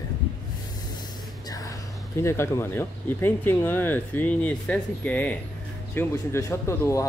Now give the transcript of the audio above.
자, 굉장히 깔끔하네요. 이 페인팅을 주인이 센스 있게 지금 보시면 저 셔터도.